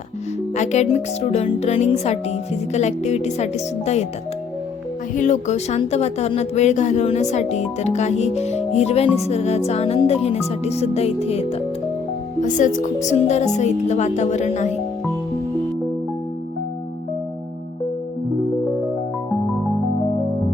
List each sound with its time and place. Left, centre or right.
0.5 s speech: left
5.1 s speech: left